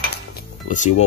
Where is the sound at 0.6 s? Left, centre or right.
Left.